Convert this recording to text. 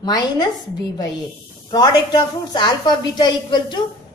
Minus b by a. Product of roots alpha beta equal to